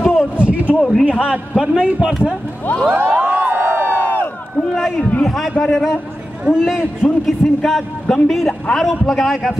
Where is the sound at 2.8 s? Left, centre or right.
Right.